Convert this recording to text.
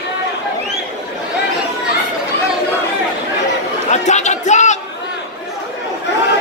Attack, attack!